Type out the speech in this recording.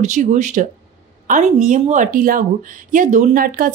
पुढची गोष्ट आणि नियम व अटी लागू या दोन नाटकाचा.